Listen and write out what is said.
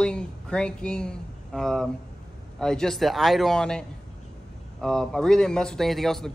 Cranking, I adjusted the idle on it. I really didn't mess with anything else in the